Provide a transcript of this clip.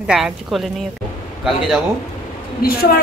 দাঁড়াচ্ছি কোলে নিয়ে। কালকে যাবো।